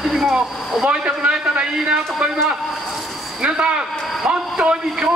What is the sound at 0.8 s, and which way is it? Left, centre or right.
A man's voice, centre.